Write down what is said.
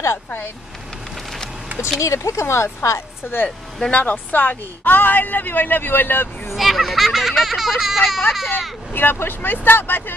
Outside. But you need to pick them while it's hot so that they're not all soggy. Oh, I love you, I love you, I love you. I love you, I love you. You have to push my button. You got to push my stop button.